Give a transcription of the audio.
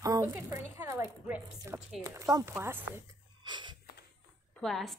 You're looking for any kind of like rips or tears. I found plastic. Plastic.